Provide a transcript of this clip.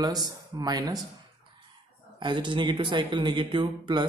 Plus, minus, as it is negative cycle, negative plus.